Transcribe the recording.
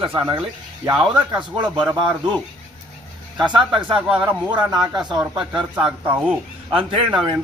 ಕಸನಾಗಲಿ, ಯಾವುದೇ ಕಸಗಳು ಬರಬಾರ್ದು. ಕಸ ತೆಗ್ಸಾಕ ಹೋದ್ರೆ 3-4 ಸಾವಿರ ರೂಪಾಯಿ ಖರ್ಚಾಗ್ತಾವು ಅಂಥೇಳಿ ನಾವೇನು.